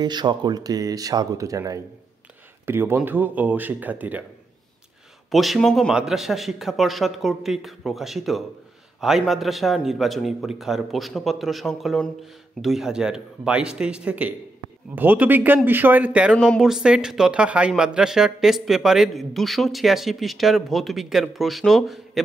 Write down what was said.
সকলকে স্বাগত জানাই। প্রিয় বন্ধু ও শিক্ষার্থীরা, পশ্চিমবঙ্গ মাদ্রাসা শিক্ষা পর্ষদ কর্তৃক প্রকাশিত হাই মাদ্রাসা নির্বাচনী পরীক্ষার প্রশ্নপত্র সংকলন 2022-23 থেকে ভৌতবিজ্ঞান বিষয়ের 13 নম্বর সেট তথা হাই মাদ্রাসা টেস্ট পেপারের 286 পৃষ্ঠার ভৌতবিজ্ঞান প্রশ্ন।